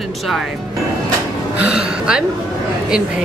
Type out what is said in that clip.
Shy. I'm in pain.